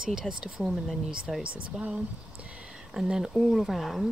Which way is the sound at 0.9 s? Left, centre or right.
Centre.